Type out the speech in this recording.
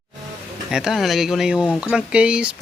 Eto, nalagay ko na yung crankcase.